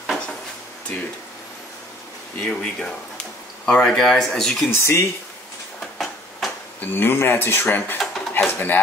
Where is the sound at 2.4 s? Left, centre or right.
Centre.